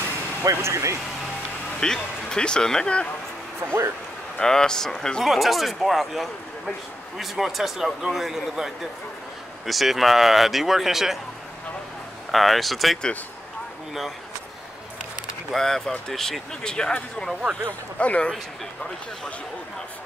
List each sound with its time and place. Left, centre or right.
0.4 s speech: right
1.8 s speech: centre
4.4 s speech: centre
12.3 s speech: centre
15.5 s speech: centre